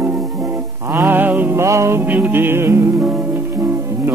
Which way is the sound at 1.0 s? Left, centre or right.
Right.